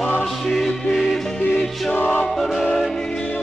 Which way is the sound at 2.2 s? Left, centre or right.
Centre.